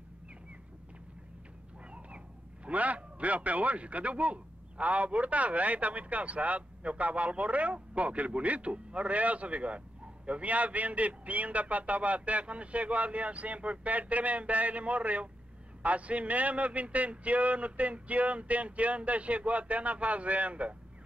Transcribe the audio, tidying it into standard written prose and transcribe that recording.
Como é? Veio a pé hoje? Cadê o burro? Ah, o burro tá velho, tá muito cansado. Meu cavalo morreu. Qual, aquele bonito? Morreu, seu Vigor. Eu vinha vindo de Pinda pra Taubaté, quando chegou ali assim por perto de Tremembé, ele morreu. Assim mesmo eu vim tenteando, tenteando, tenteando, daí chegou até na fazenda.